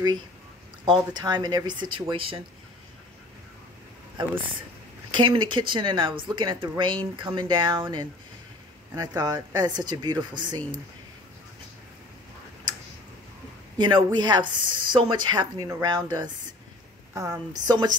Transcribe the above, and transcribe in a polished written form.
All the time in every situation. I came in the kitchen and I was looking at the rain coming down, and I thought, that is such a beautiful scene. You know, we have so much happening around us, so much.